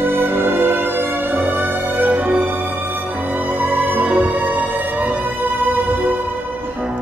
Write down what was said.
(no speech)